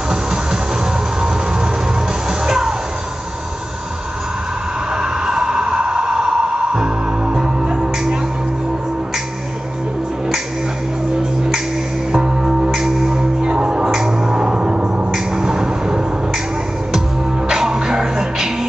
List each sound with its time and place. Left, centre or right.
0.1 s music: centre
2.2 s music: centre
4.9 s a sound: centre
12.1 s music: centre
15.1 s a sound: centre
17.5 s music: centre